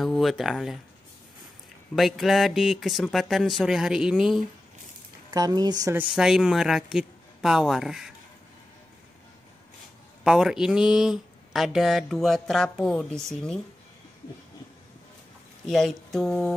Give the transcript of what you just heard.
Wa ta'ala. Baiklah, di kesempatan sore hari ini kami selesai merakit power. Power ini ada dua trapo di sini, yaitu